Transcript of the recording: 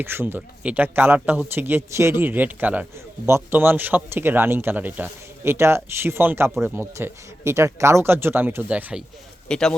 সুন্দর। এটা কালারটা হচ্ছে গিয়ে cherry red colour, বর্তমান সব থেকে রানিং কালার এটা। এটা শিফন কাপড়ের মধ্যে। এটার কারুকার্যটা আমি একটু দেখাই। এটা।